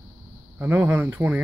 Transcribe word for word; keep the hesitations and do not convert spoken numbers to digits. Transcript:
I know a hundred twenty.